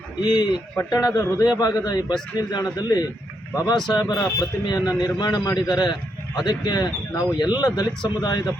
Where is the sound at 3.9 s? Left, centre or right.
Left.